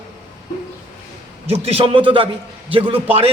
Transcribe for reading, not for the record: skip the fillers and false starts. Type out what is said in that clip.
যুক্তিসম্মত দাবি, যেগুলো পারে।